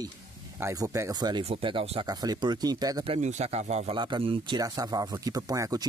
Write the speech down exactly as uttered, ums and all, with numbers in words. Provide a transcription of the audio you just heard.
Aí vou pegar, eu falei, vou pegar o saca. Falei, porquinho, pega pra mim o saca-válvula lá, pra não tirar essa válvula aqui, pra pôr que eu tinha.